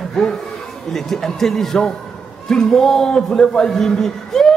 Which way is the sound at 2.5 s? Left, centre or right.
Centre.